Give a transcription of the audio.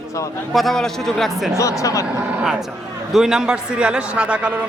কথা বলার সুযোগ রাখছেন? আচ্ছা, 2 নাম্বার সিরিয়ালের সাদা কালো রঙের।